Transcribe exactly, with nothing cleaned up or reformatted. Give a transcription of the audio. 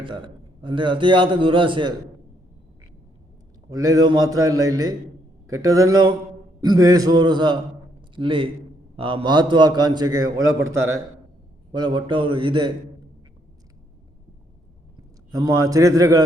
ಹೇಳ್ತಾರೆ. ಅಂದರೆ ಅತಿಯಾದ ದುರಾಸೆ ಅದು. ಒಳ್ಳೆಯದು ಮಾತ್ರ ಇಲ್ಲ ಇಲ್ಲಿ, ಕೆಟ್ಟದನ್ನು ಬಯಸುವವರು ಸಹ ಇಲ್ಲಿ ಆ ಮಹತ್ವಾಕಾಂಕ್ಷೆಗೆ ಒಳಪಡ್ತಾರೆ, ಒಳಪಟ್ಟವರು ಇದೆ. ನಮ್ಮ ಚರಿತ್ರೆಗಳ.